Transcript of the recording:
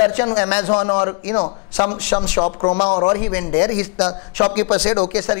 Search on Amazon or some shop, Croma, or he went there. The shopkeeper said, okay sir,